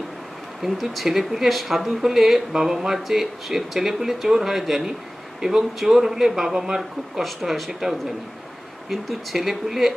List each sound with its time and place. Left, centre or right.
0.6 s speech: centre